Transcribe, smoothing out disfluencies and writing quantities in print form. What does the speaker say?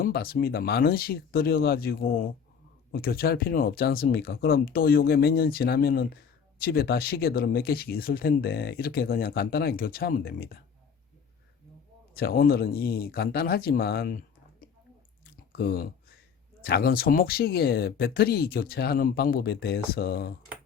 받습니다. 10,000원씩 들여가지고 교체할 필요는 없지 않습니까? 그럼 또 요게 몇 년 지나면은 집에 다 시계들은 몇 개씩 있을 텐데 이렇게 그냥 간단하게 교체하면 됩니다. 자, 오늘은 이 간단하지만 그 작은 손목시계 배터리 교체하는 방법에 대해서.